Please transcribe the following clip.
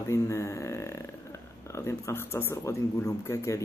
غادي نبقى نختصر وغادي نقول لهم ككلمة.